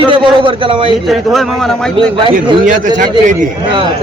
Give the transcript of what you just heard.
बरोबर त्याला माहिती. तरी होय मामाला माहित नाही. ते दुनियाचं छापते ते. हा.